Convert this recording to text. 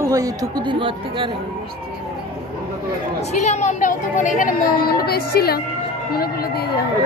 ওই থুকুদির ঘর থেকে আর ছিলাম আমরা অতক্ষণ এখানে মণ্ডপে এসেছিলাম, মনে করলে দিয়ে দেওয়া হবে।